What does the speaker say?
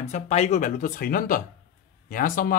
हामीसँग पाइको भ्यालु त छैन नि त। यहाँसम्म।